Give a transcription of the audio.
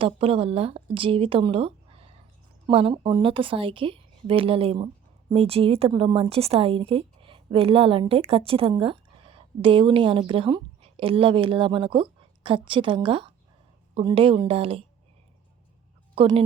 తప్పుల వల్ల జీవితంలో మనం ఉన్నత స్థాయికి వెళ్ళలేము. మీ జీవితంలో మంచి స్థాయికి వెళ్ళాలంటే ఖచ్చితంగా దేవుని అనుగ్రహం ఎల్లవేళలా మనకు ఖచ్చితంగా ఉండే ఉండాలి. కొన్ని.